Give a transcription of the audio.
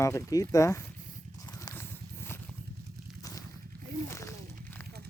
Makikita. Ayun na, dalawa.